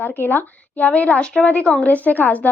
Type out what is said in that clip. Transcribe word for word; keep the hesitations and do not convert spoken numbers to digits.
केला. यावेळी राष्ट्रवादी काँग्रेसचे खासदार.